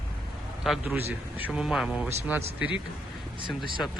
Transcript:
Так, друзі, що ми маємо? 18 рік, 73.